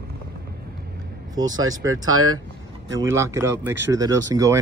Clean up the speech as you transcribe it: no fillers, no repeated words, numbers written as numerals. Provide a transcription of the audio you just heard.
Full size spare tire, and we lock it up, make sure that it doesn't go